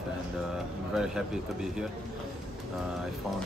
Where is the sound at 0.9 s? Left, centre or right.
Centre.